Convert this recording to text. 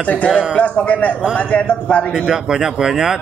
Sing dereng blas mungkin nek teman enten diparingi. Tidak banyak-banyak.